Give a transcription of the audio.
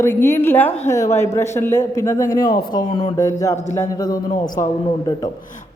റിങ്ങില്ല വൈബ്രേഷനിൽ, പിന്നെ അതെങ്ങനെ ഓഫ് ആവണുണ്ട്, ചാർജില്ലാഞ്ഞിട്ട് തോന്നുന്നു ഓഫ് ആവുന്നുണ്ട് കേട്ടോ.